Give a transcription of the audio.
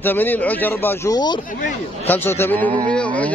80 عشر 4 شهور، 85 و100 وعشر.